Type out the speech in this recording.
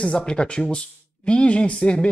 Esses aplicativos fingem ser